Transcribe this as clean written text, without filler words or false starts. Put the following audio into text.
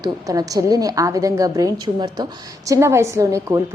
తన చెల్లిని ఆ విధంగా బ్రెయిన్ ట్యూమర్తో చిన్న వయసులోనే కోల్పోయింది.